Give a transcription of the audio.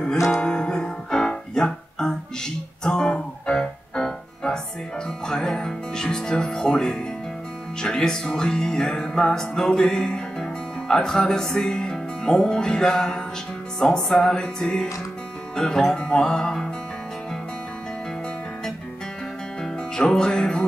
Y a un gitan passé tout près, juste frôlé. Je lui ai souri, elle m'a snobé, a traversé mon village sans s'arrêter devant moi. J'aurais voulu.